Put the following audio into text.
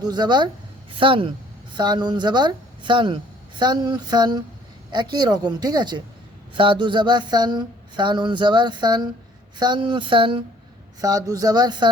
দু জাবার সান, সা নুন জাবার সান, সান সান, একই রকম, ঠিক আছে। সা দু জাবার সান, সা নুন জাবার সান, সান সান, সা দু জাবার সান।